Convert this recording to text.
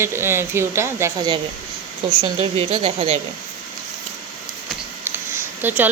ভিউটা দেখা যাবে, খুব সুন্দর ভিউটা দেখা যাবে। তো চলো।